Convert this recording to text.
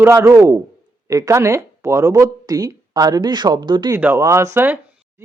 Rho, এখানে পরবর্তী আরবি শব্দটি দেওয়া আছে।